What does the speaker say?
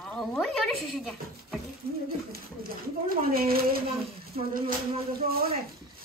我有的是时间。你忙的，忙着说嘞。